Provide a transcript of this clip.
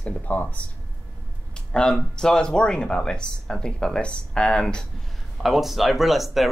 In the past. So I was worrying about this and thinking about this, and I realized there